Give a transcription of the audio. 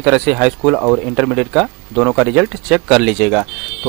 तरह से high school और इंटरमीडिएट का दोनों का रिजल्ट चेक कर लीजिएगा। तो।